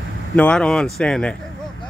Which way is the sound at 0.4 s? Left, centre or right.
Centre.